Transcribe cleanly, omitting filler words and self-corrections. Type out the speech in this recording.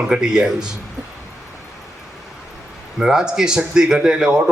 ઘટી જાય છે. રાજકીય શક્તિ ઘટે એટલે ઓટો.